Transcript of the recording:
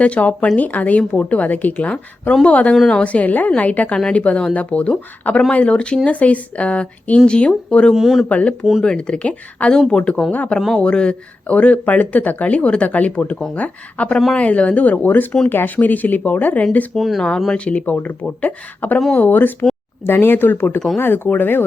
சாப் பண்ணி அதையும் போட்டு வதக்கிக்கலாம். ரொம்ப வதங்கணும்னு அவசியம் இல்லை, லைட்டாக கண்ணாடி பதம் வந்தால் போதும். அப்புறமா இதில் ஒரு சின்ன சைஸ் இஞ்சியும் ஒரு 3 பல்லு பூண்டும் எடுத்திருக்கேன், அதுவும் போட்டுக்கோங்க. அப்புறமா ஒரு பழுத்த தக்காளி, ஒரு தக்காளி போட்டுக்கோங்க. அப்புறமா நான் இதில் வந்து ஒரு spoon Kashmiri chilli powder, 2 spoon normal chilli powder போட்டு அப்புறமா ஒரு ஸ்பூன் தனியாத்தூள் போட்டுக்கோங்க. அது கூடவே